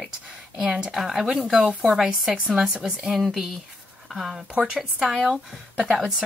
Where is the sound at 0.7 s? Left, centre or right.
Right.